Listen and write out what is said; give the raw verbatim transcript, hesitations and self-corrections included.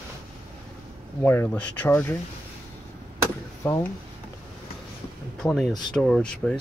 Wireless charging for your phone, and plenty of storage space.